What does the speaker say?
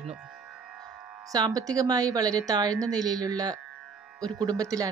സാമ്പത്തികമായി വളരെ താഴ്ന്ന നിലയിലുള്ള ഒരു കുടുംബത്തിലാണ്.